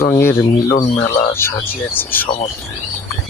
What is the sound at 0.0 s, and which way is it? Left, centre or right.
Speech, centre.